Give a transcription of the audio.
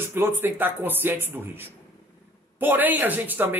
Os pilotos têm que estar conscientes do risco. Porém, a gente também